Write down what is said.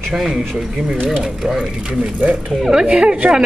Change, so he give me ones, right? He give me that toy. Look at her trying.